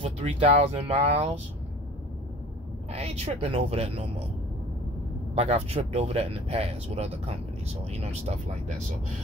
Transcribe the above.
3,000 miles. I ain't tripping over that no more. Like I've tripped over that in the past with other companies, so, you know, stuff like that. So